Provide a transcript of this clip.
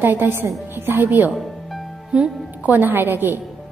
ꯇꯥꯏ ꯇꯥꯏꯁꯟ, ꯍꯦꯛꯇ ꯍꯥꯏꯕꯤꯌꯣ꯫ ꯀꯣꯟꯅ ꯍꯥꯏꯔꯒꯦ꯫